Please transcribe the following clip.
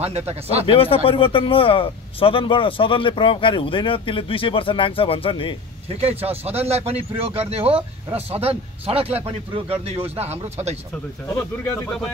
मान्यताका साथ व्यवस्था परिवर्तनमा सदनले प्रभावकारी हुँदैन, त्यसले 200 वर्ष नाग्छ भन्छन् नि। ठिकै छ, सदनलाई पनि प्रयोग गर्ने हो र सदन सडकलाई पनि प्रयोग गर्ने योजना हाम्रो छँदैछ। अब दुर्गाजी, तपाईँ।